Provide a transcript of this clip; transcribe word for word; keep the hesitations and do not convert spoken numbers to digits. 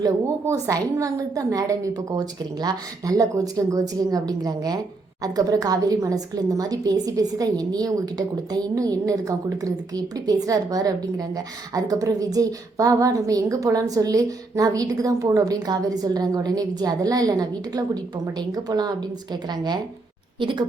ஓஹோ, சைன் வாங்கினது தான் மேடம் இப்போ கோச்சிக்கிறீங்களா, நல்லா கோச்சிக்கோங்க கோச்சிக்கோங்க அப்படிங்கிறாங்க. அதுக்கப்புறம் காவேரி மனசுக்குள்ளே இந்த மாதிரி பேசி பேசி தான் என்னையே உங்ககிட்ட கொடுத்தேன், இன்னும் என்ன இருக்கான் கொடுக்குறதுக்கு, எப்படி பேசுகிறாரு பாரு அப்படிங்கிறாங்க. அதுக்கப்புறம் விஜய், வா வா நம்ம எங்கே போகலான்னு சொல்லு, நான் வீட்டுக்கு தான் போகணும் அப்படின்னு காவேரி சொல்கிறாங்க. உடனே விஜய், அதெல்லாம் இல்லை, நான் வீட்டுக்கெலாம் கூட்டிகிட்டு போக மாட்டேன், எங்கே போகலாம் அப்படின்னு கேட்குறாங்க. இதுக்கு.